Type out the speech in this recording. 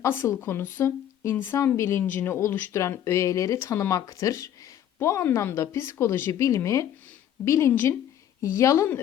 Asıl konusu insan bilincini oluşturan öğeleri tanımaktır. Bu anlamda psikoloji bilimi bilincin yalın